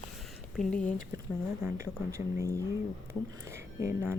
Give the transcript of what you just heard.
పిండి వేయించి పెట్టుకున్నాం కదా, దాంట్లో కొంచెం నెయ్యి, ఉప్పు.